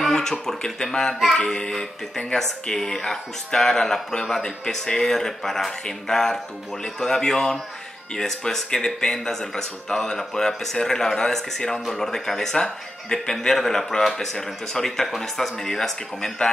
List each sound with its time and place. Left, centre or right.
0.1 s speech: centre
4.6 s speech: centre